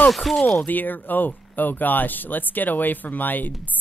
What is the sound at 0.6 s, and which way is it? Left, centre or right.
Speech, left.